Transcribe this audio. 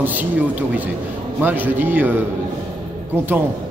Aussi autorisé. Moi, je dis content.